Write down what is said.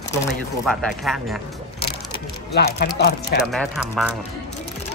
ลงใน YouTube อะแต่แค่อันเนี้ย หลายขั้นตอน เดี๋ยวแม่ทำบ้าง